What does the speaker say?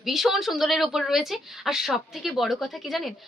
ভীষণ সুন্দরের ওপর রয়েছে। আর সব থেকে বড় কথা কি জানেন?